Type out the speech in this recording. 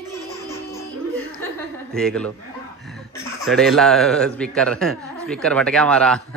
देख लो सड़ेला स्पीकर फट गया हमारा।